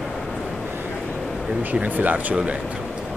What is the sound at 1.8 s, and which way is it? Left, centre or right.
Speech, right.